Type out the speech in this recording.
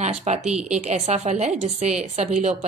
नाशपाती एक ऐसा फल है जिससे सभी लोग।